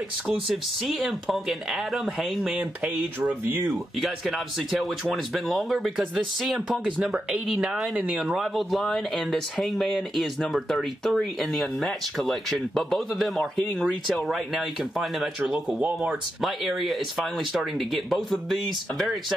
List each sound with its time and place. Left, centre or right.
0.8 s speech: centre
3.4 s speech: right
4.0 s speech: centre
7.9 s speech: centre
16.3 s speech: centre